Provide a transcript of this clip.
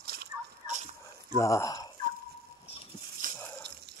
Da.